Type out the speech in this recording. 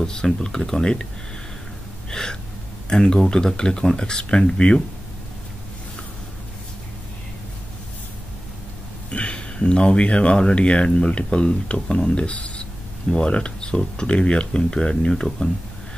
Simple click on it and go to the click on expand view. Now we have already added multiple token on this wallet, so today we are going to add new token.